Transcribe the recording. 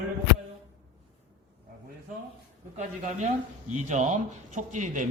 해볼까요? 라고 해서 끝까지 가면 2점, 촉진이 되면.